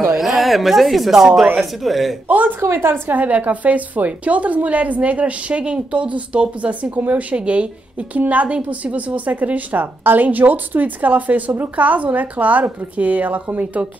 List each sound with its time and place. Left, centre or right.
0.2 s speech: centre
2.2 s a sound: right
2.6 s a woman's voice: right
3.1 s a woman's voice: right
8.2 s a woman's voice: right